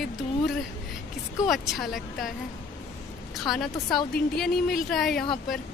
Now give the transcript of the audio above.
दूर किसको अच्छा लगता है। खाना तो साउथ इंडियन ही मिल रहा है यहाँ पर।